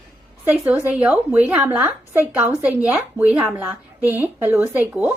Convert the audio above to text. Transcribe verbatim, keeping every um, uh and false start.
စိတ်ဆိုးစိတ်ယုတ်မွေးထားမလားစိတ်ကောင်းစိတ်မြတ်မွေးထားမလားသင်ဘယ်လိုစိတ်ကို။